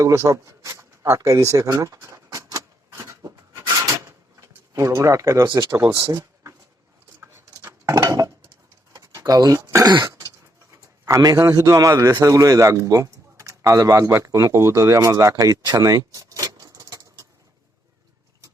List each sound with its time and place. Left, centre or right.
0.0 s speech: right
0.3 s a sound: right
5.9 s speech: right
7.2 s cutlery: right
8.0 s dishes: right
9.0 s a sound: right
10.2 s bird: right
11.4 s a man's voice: right